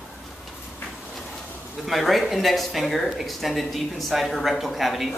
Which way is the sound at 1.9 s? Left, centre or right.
Centre.